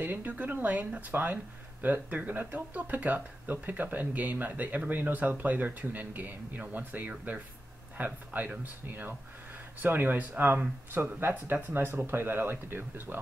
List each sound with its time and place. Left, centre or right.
0.0 s speech: right